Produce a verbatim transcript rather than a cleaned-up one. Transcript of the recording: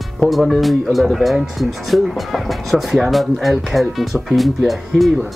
Pulver ned i og lad det være en times tid. Så fjerner den al kalken, så piben bliver helt.